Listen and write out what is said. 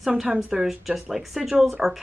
Sometimes there's just like sigils or